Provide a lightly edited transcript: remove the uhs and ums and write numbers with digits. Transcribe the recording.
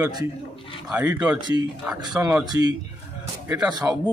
ଅଛି, ଫାଇଟ୍ ଅଛି, ଆକ୍ସନ୍ ଅଛି, ଏଟା ସବୁ।